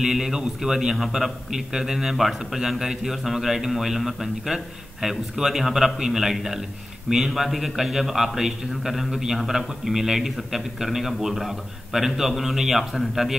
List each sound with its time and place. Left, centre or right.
0.0 s a man's voice: centre